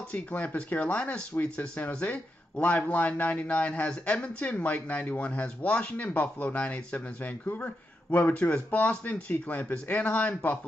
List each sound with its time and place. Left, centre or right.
0.1 s speech: left